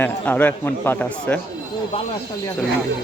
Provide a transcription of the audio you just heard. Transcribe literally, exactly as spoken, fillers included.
আরও এক মন পাট আসছে। চলুন দেখি।